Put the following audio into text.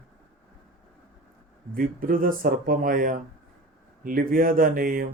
വിഭൃത സർപ്പമായ ലിവ്യാഥാനെയും.